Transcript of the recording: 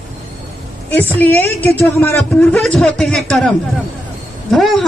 इसलिए कि जो हमारा पूर्वज होते हैं करम, वो।